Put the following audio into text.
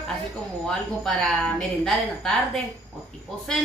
Así como algo para merendar en la tarde o tipo cena.